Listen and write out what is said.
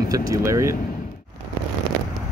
50 Lariat.